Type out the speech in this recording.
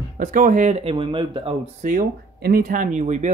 Let's go ahead and remove the old seal. Anytime you rebuild